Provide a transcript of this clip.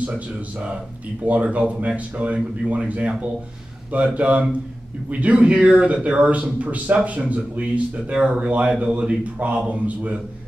Such as deep water Gulf of Mexico, I think would be one example. But we do hear that there are some perceptions, at least, that there are reliability problems with